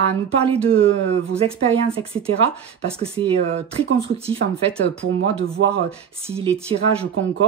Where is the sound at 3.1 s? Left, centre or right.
Right.